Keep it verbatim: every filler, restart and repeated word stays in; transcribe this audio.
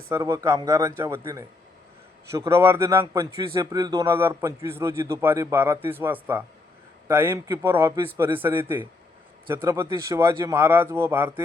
सर्व कामगारांच्या वतीने शुक्रवार दिनांक पंचवीस एप्रिल दोन हजार पंचवीस रोजी दुपारी बारा तीस वाजता टाईम किपर ऑफिस परिसर येथे छत्रपती शिवाजी महाराज व भारतीय.